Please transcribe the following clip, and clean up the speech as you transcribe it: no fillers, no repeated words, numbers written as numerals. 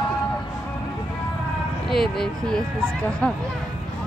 ये देखिए इसका।